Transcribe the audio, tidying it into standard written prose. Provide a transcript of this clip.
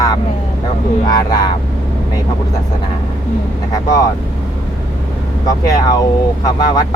มก็คืออารามในพระพุทธศาสนา นะครับ ก็แค่เอาคำว่าวัด